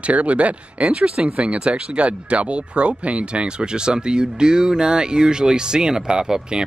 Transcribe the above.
Terribly bad. Interesting thing, it's actually got double propane tanks, which is something you do not usually see in a pop-up camper.